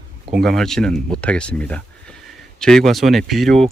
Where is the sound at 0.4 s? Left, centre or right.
Centre.